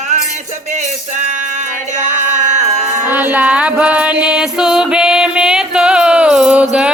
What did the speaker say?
ગણેશ બેસાડ્યા. લાભને શુભે મેં તો.